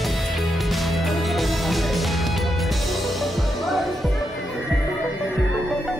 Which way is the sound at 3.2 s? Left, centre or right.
Centre.